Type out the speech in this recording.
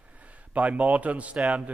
By modern standards,